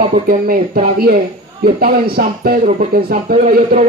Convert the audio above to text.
Porque me extravié. Yo estaba en San Pedro, porque en San Pedro hay otro.